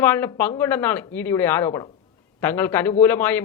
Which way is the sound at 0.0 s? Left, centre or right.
Centre.